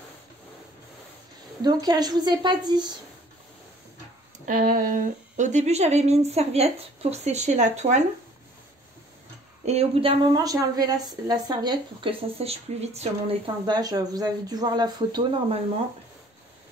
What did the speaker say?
Donc, je vous ai pas dit. Au début, j'avais mis une serviette pour sécher la toile. Et au bout d'un moment, j'ai enlevé la serviette pour que ça sèche plus vite sur mon étendage. Vous avez dû voir la photo normalement.